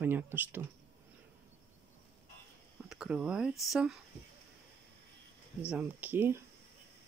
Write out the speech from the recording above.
Понятно, что открывается. Замки.